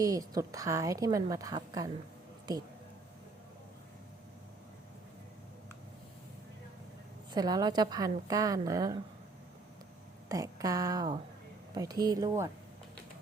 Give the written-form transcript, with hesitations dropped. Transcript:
สุดท้ายที่มันมาทับกันติด เสร็จแล้วเราจะพันก้านนะ แตะกาวไปที่ลวด